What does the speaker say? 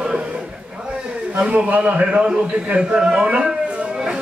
अलमो वाला हैरान होके कहता है, मौला।